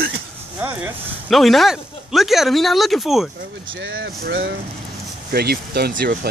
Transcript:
No, yeah. No, he not. Look at him. He not looking for it. Throw a jab, bro. Greg, you've thrown 0 punches.